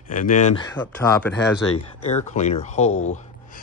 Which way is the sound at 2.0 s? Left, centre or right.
Centre.